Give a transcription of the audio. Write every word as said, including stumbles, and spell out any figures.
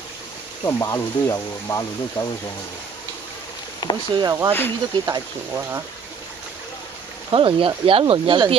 不過馬路都有喎，馬路都走咗上去喎。好少有，哇！啲魚都幾大條喎嚇。可能有有一輪有啲。